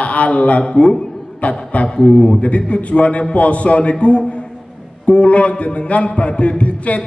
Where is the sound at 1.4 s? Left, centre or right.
Left.